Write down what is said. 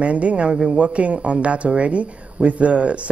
Amending, and we've been working on that already with the